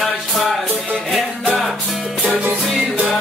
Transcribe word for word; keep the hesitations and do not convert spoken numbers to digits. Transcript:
Fazem renda, eu ensino.